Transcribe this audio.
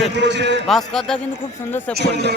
ভাস্কর দা কিন্তু খুব সুন্দর সেভ করলো।